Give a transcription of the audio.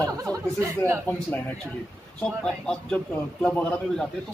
So this is the punch line actually. So आप जब club वगैरह में भी जाते हैं तो।